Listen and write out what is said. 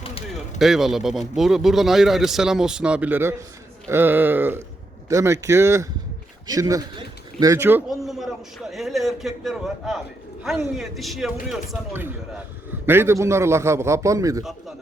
Gurur duyuyorum. Eyvallah babam. Buradan ayrı ayrı selam olsun abilere. Demek ki şimdi Neco? 10 numara kuşlar. Hele erkekler var abi. Hangi dişiye vuruyorsan oynuyor abi. Neydi bunların lakabı? Kaplan mıydı? Kaplan.